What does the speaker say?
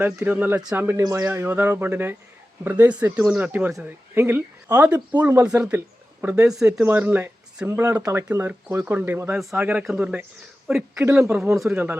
2024 champion ടീമായ യോദ്ധാവ് പണ്ടിനെ brothers Ettumanoor അട്ടിമറിച്ചത്. എങ്കിൽ ആദ്യ പൂൾ മത്സരത്തിൽ ബ്രദേഴ്സ് ഏറ്റുമാനൂരിനെ സിമ്പിളായിട്ട് തളയ്ക്കുന്ന ഒരു കോഴിക്കോടൻ ടീം, അതായത് സാഗര കന്തൂരിന്റെ ഒരു കിടിലൻ പെർഫോമൻസ് കൂടി കണ്ടാലോ.